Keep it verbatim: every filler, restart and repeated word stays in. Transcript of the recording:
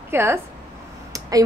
Because I